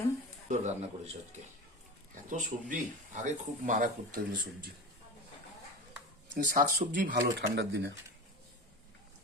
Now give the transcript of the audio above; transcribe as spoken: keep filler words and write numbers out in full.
রান্না করেছে আজকে, এত সবজি, আগে খুব মারা করতে হলো সবজি, কিন্তু শাক সবজি ভালো ঠান্ডার দিনে।